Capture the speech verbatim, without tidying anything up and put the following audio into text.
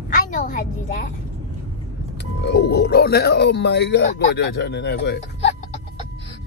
I know how to do that. Oh, hold on now. Oh my God. Go ahead, turn it now. Go ahead.